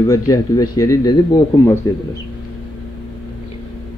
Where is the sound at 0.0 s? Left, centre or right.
Centre.